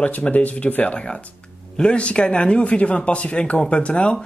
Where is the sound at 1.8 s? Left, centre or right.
Left.